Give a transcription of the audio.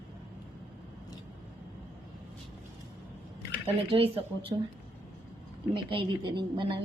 તમે જોઈ શકો છો મેં કઈ રીતે રિંગ બનાવી.